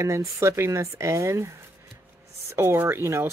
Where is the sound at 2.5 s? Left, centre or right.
Right.